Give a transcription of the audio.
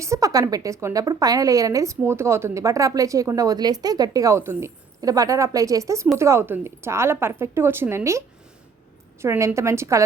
పక్కన పెట్టేసుకోండి. అప్పుడు పైన లేయర్ అనేది స్మూత్గా అవుతుంది. బటర్ అప్లై చేయకుండా వదిలేస్తే గట్టిగా అవుతుంది. ఇలా బటర్ అప్లై చేస్తే స్మూత్గా అవుతుంది. చాలా పర్ఫెక్ట్గా వచ్చిందండి. చూడండి ఎంత మంచి కలర్.